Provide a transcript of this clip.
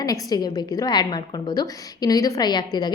ನೆಕ್ಸ್ಟಿಗೆ ಬೇಕಿದ್ದರೂ ಆ್ಯಡ್ ಮಾಡ್ಕೊಳ್ಬೋದು. ಇನ್ನು ಇದು ಫ್ರೈ ಆಗ್ತಿದ್ದಾಗೆ.